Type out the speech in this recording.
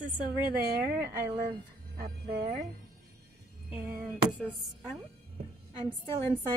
This is over there. I live up there. And this is, oh, I'm still inside.